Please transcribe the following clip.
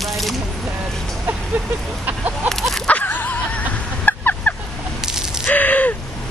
Right in his head.